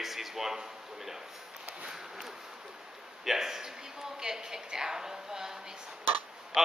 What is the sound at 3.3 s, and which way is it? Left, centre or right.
A man's voice, centre.